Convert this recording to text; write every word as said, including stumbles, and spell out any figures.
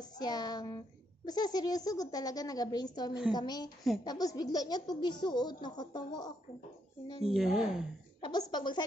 Siyang, basta seryoso gud talaga, naga-brainstorming kami. Tapos bigla niya to gisuot, nakatawa ako. Tingnan niyo. Yeah. Tapos pagbagsak.